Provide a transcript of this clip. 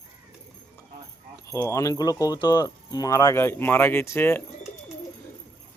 তো অনেকগুলো কবুতর মারা গেছে।